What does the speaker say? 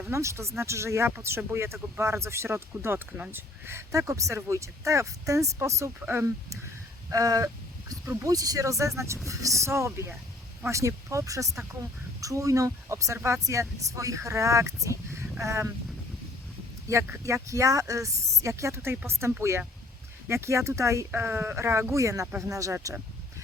Zewnątrz, to znaczy, że ja potrzebuję tego bardzo w środku dotknąć. Tak obserwujcie. W ten sposób spróbujcie się rozeznać w sobie, właśnie poprzez taką czujną obserwację swoich reakcji. Jak ja tutaj postępuję, jak ja tutaj reaguję na pewne rzeczy.